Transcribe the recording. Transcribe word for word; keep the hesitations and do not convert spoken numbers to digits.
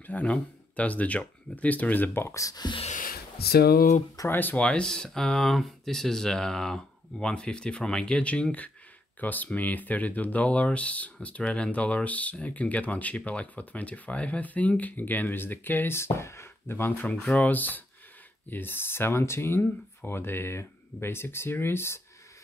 I don't know, does the job. At least there is a box. So price wise, uh, this is uh, one fifty from iGaging, cost me thirty-two dollars, Australian dollars. You can get one cheaper, like for twenty-five, I think. Again, with the case. The one from Groz is seventeen for the basic series.